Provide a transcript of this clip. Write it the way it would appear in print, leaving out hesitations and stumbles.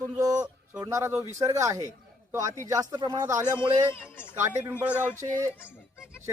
जो सोडणारा जो विसर्ग आहे तो अति जास्त प्रमाणात आल्यामुळे काटेपिंपळगावचे.